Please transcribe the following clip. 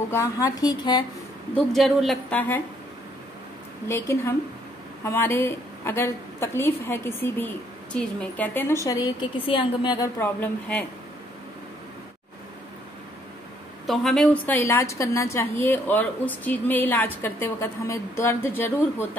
होगा। हाँ ठीक है, दुख जरूर लगता है, लेकिन हमारे अगर तकलीफ है किसी भी चीज़ में, कहते हैं ना शरीर के किसी अंग में अगर प्रॉब्लम है तो हमें उसका इलाज करना चाहिए और उस चीज़ में इलाज करते वक्त हमें दर्द जरूर होता।